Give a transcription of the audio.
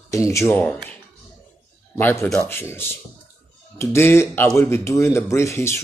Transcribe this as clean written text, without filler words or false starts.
Enjoy my productions. Today I will be doing the brief history.